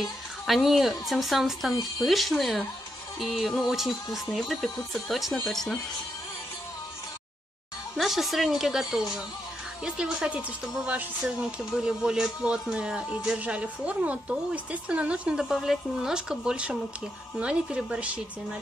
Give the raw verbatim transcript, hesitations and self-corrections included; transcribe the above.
Они тем самым станут пышные и, ну, очень вкусные, и пропекутся точно-точно. Наши сырники готовы. Если вы хотите, чтобы ваши сырники были более плотные и держали форму, то, естественно, нужно добавлять немножко больше муки, но не переборщите, иначе.